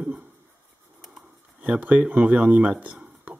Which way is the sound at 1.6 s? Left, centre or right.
Right.